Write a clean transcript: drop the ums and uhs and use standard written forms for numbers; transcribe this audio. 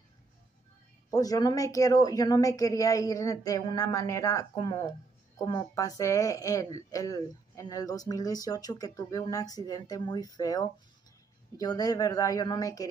Pues yo no me quería ir de una manera como pasé en el 2018, que tuve un accidente muy feo. Yo de verdad, yo no me quería.